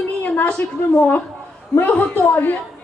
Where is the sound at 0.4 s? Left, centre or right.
Left.